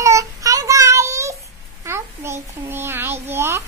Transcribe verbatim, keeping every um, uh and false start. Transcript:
Hello guys, आप देखने आए हैं।